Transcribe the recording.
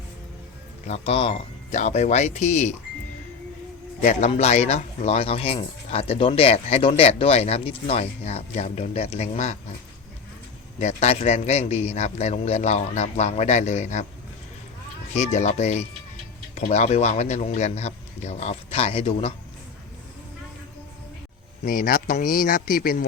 แล้วก็จะเอาไปไว้ที่ แดดลำไรเนาะรอให้เขาแห้ง อาจจะโดนแดดให้โดนแดดด้วยนะครับ นิดหน่อยนะครับอย่าโดนแดดแรงมากนะครับ แดดใต้แสลนก็ยังดีนะครับ ในโรงเรือนเรานะครับ วางไว้ได้เลยนะครับ โอเค เดี๋ยวเราไป ผมไปเอาไปวางไว้ในโรงเรือนนะครับ เดี๋ยวเอาถ่ายให้ดูเนาะ นี่นะครับ ตรงนี้นะครับที่เป็น